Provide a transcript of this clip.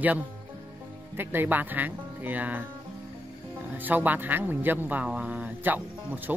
Giâm cách đây 3 tháng thì sau 3 tháng mình giâm vào chậu một số.